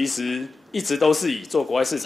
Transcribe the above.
其实一直都是以做国外市场。